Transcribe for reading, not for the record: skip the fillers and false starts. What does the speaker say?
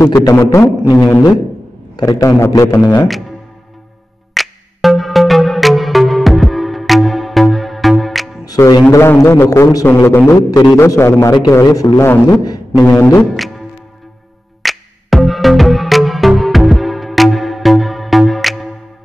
கிட்ட மட்டும் நீங்கள் வந்து கரெக்டாக வந்து அப்ளை பண்ணுங்கள். ஸோ எங்கெல்லாம் வந்து அந்த ஹோல்ஸ் உங்களுக்கு வந்து தெரியுதோ, ஸோ அது மறைக்கிற வரையும் ஃபுல்லாக வந்து நீங்கள் வந்து.